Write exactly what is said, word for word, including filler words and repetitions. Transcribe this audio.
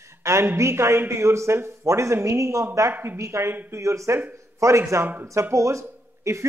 And be kind to yourself. What is the meaning of that? Be kind to yourself. For example, suppose if you